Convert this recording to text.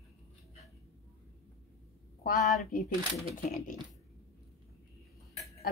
Quite a few pieces of candy.